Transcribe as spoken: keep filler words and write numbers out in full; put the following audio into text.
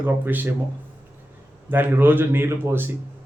గొప్ప విషయమో. దానికి రోజు నీళ్లు పోసి.